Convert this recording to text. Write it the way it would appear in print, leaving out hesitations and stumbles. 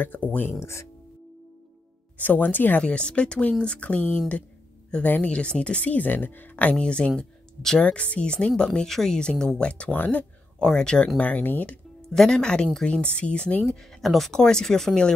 Wings. So once you have your split wings cleaned, then you just need to season. I'm using jerk seasoning, but make sure you're using the wet one or a jerk marinade. Then I'm adding green seasoning, and of course, if you're familiar